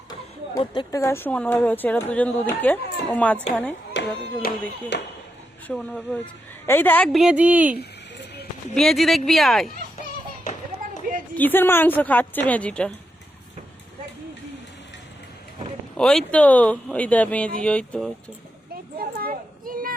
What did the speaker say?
প্রত্যেকটা গাছ সমানভাবে হয়েছে। এরা দুজন দুদিকে, ও মাঝখানে, এরা দুজন দুদিকে সমানভাবে হয়েছে। এই দেখ বেজি, বেজি দেখবি আয়। কিসের মাংস খাচ্ছে বেজিটা? ওই তো, ওই দেখ বেজি, ওই তো, ওই তো। দেখতে পাচ্ছি না।